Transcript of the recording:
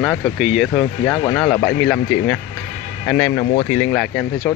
Nó cực kỳ dễ thương, giá của nó là 75 triệu nha. Anh em nào mua thì liên lạc cho em theo số.